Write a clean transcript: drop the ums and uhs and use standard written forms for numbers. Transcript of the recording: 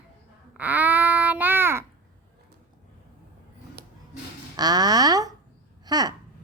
ఆన. ఆ హ.